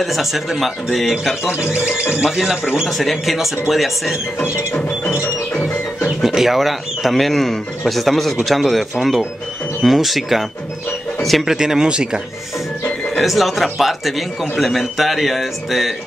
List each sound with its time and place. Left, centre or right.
0.0 s speech: centre
1.6 s speech: centre
2.9 s speech: centre
4.4 s music: centre
6.0 s speech: centre
11.4 s speech: centre
13.2 s speech: centre